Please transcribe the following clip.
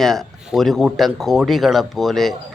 ഒരു കൂട്ടം കോഴികളെപ്പോലെ.